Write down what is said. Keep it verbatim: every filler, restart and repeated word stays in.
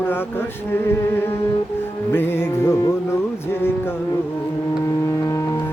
আকাশে মেঘ হলো যে কালো।